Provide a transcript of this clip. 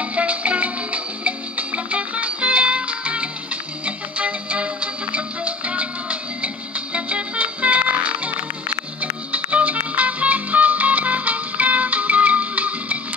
(no speech)